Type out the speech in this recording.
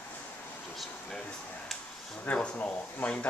ですよね。ですね。例えばその、まあ、インタ